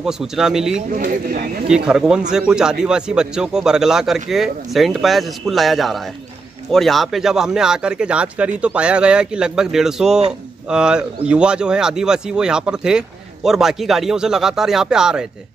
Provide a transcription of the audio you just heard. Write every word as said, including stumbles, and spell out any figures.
को सूचना मिली कि खरगोन से कुछ आदिवासी बच्चों को बरगला करके Saint Pius school लाया जा रहा है और यहाँ पे जब हमने आकर के जांच करी तो पाया गया कि लगभग डेढ़ सौ युवा जो है आदिवासी वो यहाँ पर थे और बाकी गाड़ियों से लगातार यहाँ पे आ रहे थे।